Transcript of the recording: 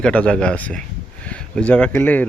কাটা জায়গা আছে, ওই জায়গা কিনলে।